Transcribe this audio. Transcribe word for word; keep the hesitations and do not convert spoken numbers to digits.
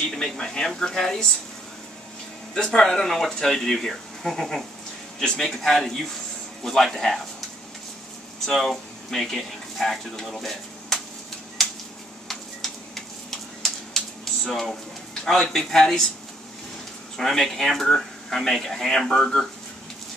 Need to make my hamburger patties. This part I don't know what to tell you to do here. Just make a patty you would like to have. So make it and compact it a little bit. So I like big patties. So when I make a hamburger, I make a hamburger.